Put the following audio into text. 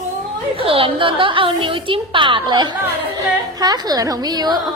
เขินจนต้องเอานิ้วจิ้มปากเลย ถ้าเขินของพี่ยุ